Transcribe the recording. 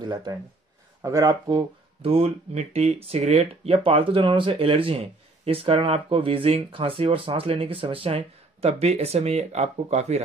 दिलाता है। अगर आपको धूल, मिट्टी, सिगरेट या पालतू जानवरों से एलर्जी है, इस कारण आपको वीजिंग, खांसी और सांस लेने की समस्या है, तब भी ऐसे में ये आपको काफ़ी।